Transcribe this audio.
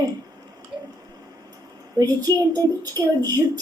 Wyrzuciłem tabliczkę, odrzuciłem.